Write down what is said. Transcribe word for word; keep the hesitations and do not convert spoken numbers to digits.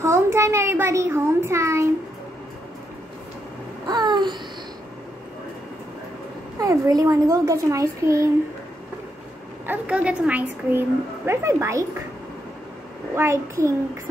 Home time, everybody, home time. Oh, I really want to go get some ice cream. Let's go get some ice cream. Where's my bike? I think.